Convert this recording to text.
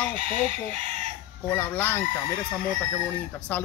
Foco, cola blanca. Mira esa mota, qué bonita. Salud.